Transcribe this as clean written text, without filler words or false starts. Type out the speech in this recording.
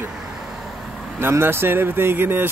Now, I'm not saying everything in there is